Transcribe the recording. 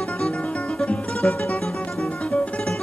(no speech)